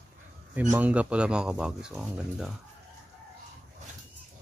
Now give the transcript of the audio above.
May mangga pala mga kabagis. Oh, ang ganda.